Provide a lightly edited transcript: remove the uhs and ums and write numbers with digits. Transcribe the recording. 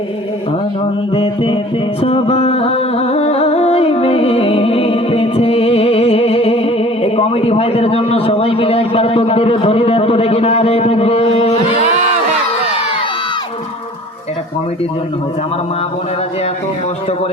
আনন্দেতে সবাই মেতেছে। এই কমিটি ভাইদের জন্য সবাই মিলে একবার তকবীরের ধ্বনি দেন তো দেখি না রে তাকবীর। এটা কমিটির জন্য হয়েছে। আমার মা বোনেরা যে এত কষ্ট করে।